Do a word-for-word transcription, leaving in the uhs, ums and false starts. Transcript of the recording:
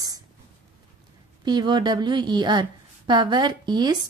P O W E R, power is.